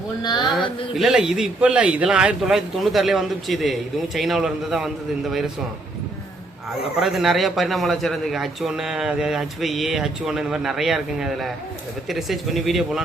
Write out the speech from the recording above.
ஒன்றா வந்து. இல்லை, இது இப்போ இல்லை, இதெல்லாம் 1996லேயே வந்துடுச்சு. இதுவும் சைனாவில் இருந்து தான் வந்தது இந்த வைரஸும். அதுக்கப்புறம் இது நிறைய பரிணாம வளர்ச்சி இருந்துருக்கு. H1, அது H5A, H1, இந்த மாதிரி நிறையா இருக்குங்க. அதில் இதை பற்றி ரிசர்ச் பண்ணி வீடியோ போடலாம்.